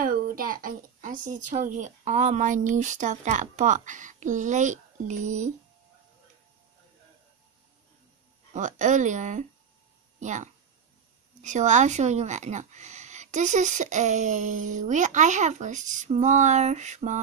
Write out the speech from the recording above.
That I actually told you all my new stuff that I bought lately or earlier. Yeah. So I'll show you that now. This is I have a small.